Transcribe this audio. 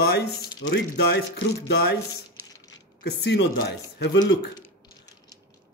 Dice, rig dice, crook dice, casino dice. Have a look.